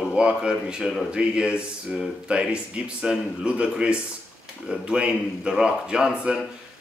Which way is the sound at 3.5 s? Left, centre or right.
Right.